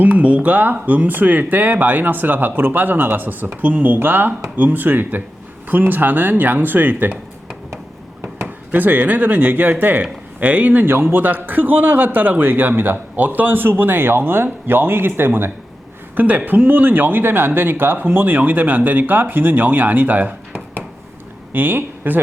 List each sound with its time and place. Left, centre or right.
0.0 s speech: right
8.7 s speech: right